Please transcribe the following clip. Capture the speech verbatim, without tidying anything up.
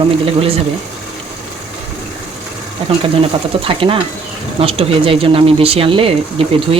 গরমে দিলে গলে যাবে। এখনকার ধনে পাতা তো থাকে না, নষ্ট হয়ে যায়, এই জন্য আমি বেশি আনলে ডিপে ধুয়ে।